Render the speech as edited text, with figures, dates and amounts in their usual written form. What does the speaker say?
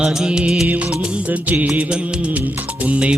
நானே உந்தன் ஜீவன், உன்னை.